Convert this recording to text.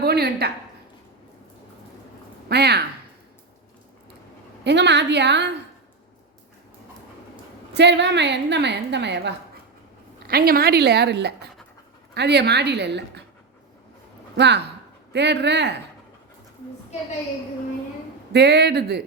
போனி வந்துட்டா. மாயா எங்கம்மா ஆதியா? சரி வா மாயா, எந்த மாயா, எந்த மாயா வா. அங்கே மாடியில் யாரும் இல்லை. ஆதியா மாடியில் இல்லை. வா தேடுற. தேடுது.